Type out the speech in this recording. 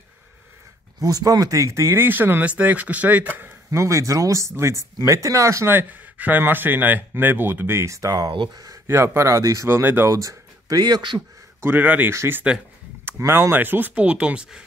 Būs pamatīga tīrīšana, un es teikšu, ka šeit, nu, līdz metināšanai šai mašīnai nebūtu bijis tālu. Jā, parādīšu vēl nedaudz priekšu, kur ir arī šis te melnais uzpūtums.